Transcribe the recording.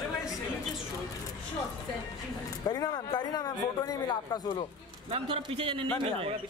Kareena ma'am, Kareena ma'am, photo नहीं मिला आपका सोलो। मैम थोड़ा पीछे जाने नहीं मिल रहा है।